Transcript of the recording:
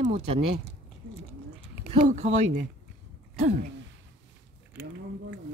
もーちゃんね。そう、かわいいね。